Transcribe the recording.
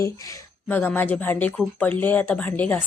बघा, माझे भांडे खूप पडले, आता भांडे घास.